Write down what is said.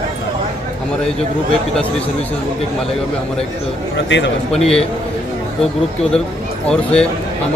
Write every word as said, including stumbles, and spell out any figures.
हमारा ये जो ग्रुप है, पिताश्री सर्विसेज बोल के एक मालेगांव में हमारा एक कंपनी है, वो ग्रुप के उधर और से हम।